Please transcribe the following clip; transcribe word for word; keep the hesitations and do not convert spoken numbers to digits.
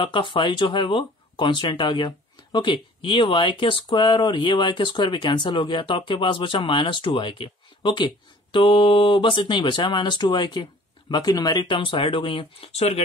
आपका फाइव जो है वो कांस्टेंट आ गया। ओके, ये वाई के स्क्वायर और ये वाई के स्क्वायर भी कैंसिल हो गया, तो आपके पास बचा minus two Y के। ओके, तो बस इतना ही बचा है minus two Y के, बाकी numeric terms add हो गई हैं। सो।